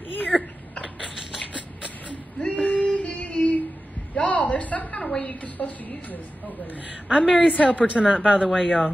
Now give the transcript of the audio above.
Here. Y'all, there's some kind of way you're supposed to use this. Oh, wait a minute. I'm Mary's helper tonight, by the way, y'all.